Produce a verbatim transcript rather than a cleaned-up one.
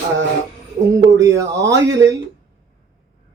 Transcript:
உங்களுடைய ஆயுளில்.